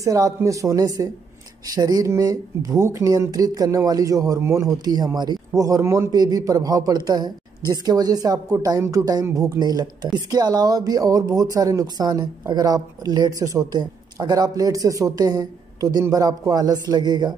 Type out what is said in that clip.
से रात में सोने से शरीर में भूख नियंत्रित करने वाली जो हार्मोन होती है हमारी, वो हार्मोन पे भी प्रभाव पड़ता है, जिसके वजह से आपको time to time भूख नहीं लगता। इसके अलावा भी और बहुत सारे नुकसान हैं अगर आप लेट से सोते हैं। अगर आप लेट से सोते हैं तो दिन भर आपको आलस लगेगा।